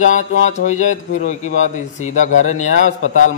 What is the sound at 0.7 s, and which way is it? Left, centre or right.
A man's voice, left.